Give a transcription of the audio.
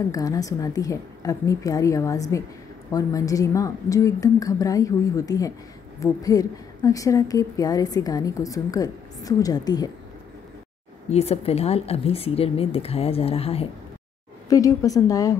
गाना सुनाती है अपनी प्यारी आवाज़ में और मंजरी माँ जो एकदम घबराई हुई होती है वो फिर अक्षरा के प्यारे से गाने को सुनकर सो जाती है। ये सब फिलहाल अभी सीरियल में दिखाया जा रहा है। वीडियो पसंद आया।